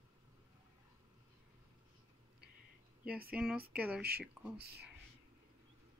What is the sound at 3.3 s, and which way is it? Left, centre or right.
Speech, centre.